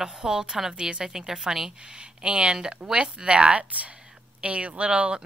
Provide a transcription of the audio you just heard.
A whole ton of these. I think they're funny. And with that, a little